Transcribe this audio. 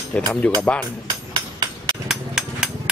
จะทำอยู่กับบ้าน